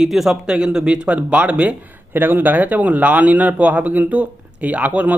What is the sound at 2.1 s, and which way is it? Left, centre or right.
A man's voice, right.